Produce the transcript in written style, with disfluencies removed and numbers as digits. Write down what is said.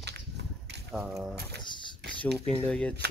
修兵的业绩。